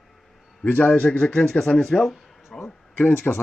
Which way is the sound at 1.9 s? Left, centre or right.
Centre.